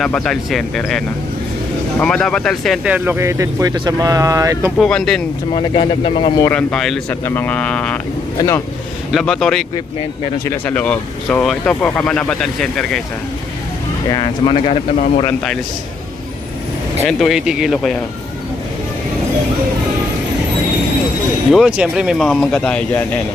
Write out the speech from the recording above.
Tile Center, ayan ah. CAMANAVA Tile Center, located po ito sa mga tumpukan din sa mga naghanap ng mga murang tiles at ng mga laboratory equipment, meron sila sa loob. So ito po CAMANAVA Tile Center, guys, ha. Ayan, sa mga naghanap ng mga murang tiles. Ayan, 280 kilo kaya. Yun, siyempre may mga mangga tayo dyan. Ayan, oh.